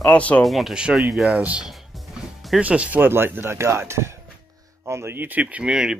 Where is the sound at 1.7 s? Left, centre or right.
Centre.